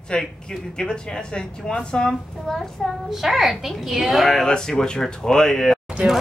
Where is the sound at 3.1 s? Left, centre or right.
Centre.